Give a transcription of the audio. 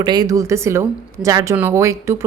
ওটাই ধুলতেছিল, যার জন্য ও একটু।